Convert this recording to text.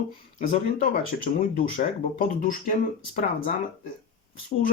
zorientować się, czy mój duszek, bo pod duszkiem sprawdzam współrzędne.